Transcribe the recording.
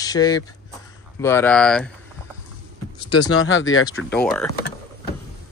Shape, but does not have the extra door.